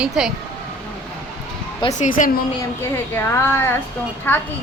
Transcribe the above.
નહીં થાય. પછી છે ને મમ્મી એમ કહે કે હા, આજ તો હું થાકી.